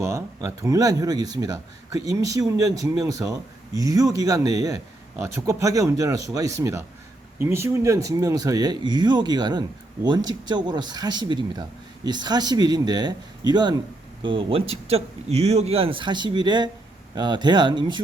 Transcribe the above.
동일한 효력이 있습니다. 그 임시운전증명서 유효기간 내에 적법하게 운전할 수가 있습니다. 임시운전증명서의 유효기간은 원칙적으로 40일입니다. 이 40일인데 이러한 그 원칙적 유효기간 40일에 대한 임시